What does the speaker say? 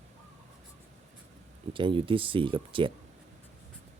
จะอยู่ที่ 4 กับ 7